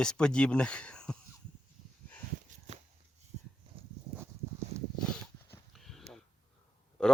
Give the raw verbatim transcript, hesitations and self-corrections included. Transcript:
Подібних.